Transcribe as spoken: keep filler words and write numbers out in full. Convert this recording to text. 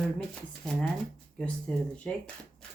Görmek istenen gösterilecek.